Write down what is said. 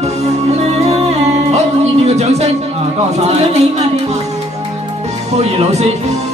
好，熱烈嘅掌聲啊！多謝晒。禮物俾我。高儀老師。